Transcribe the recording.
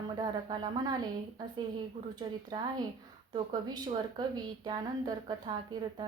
नामधारकाला म्हणाले, असे हे गुरुचरित्र आहे. तो कवीश्वर कवी. त्यानंतर कथा कीर्तन.